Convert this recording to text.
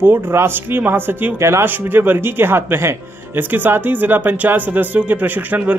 Board राष्ट्रीय महासचिव कैलाश विजयवर्गीय के हाथ में है। इसके साथ ही जिला पंचायत सदस्यों के प्रशिक्षण वर्ग।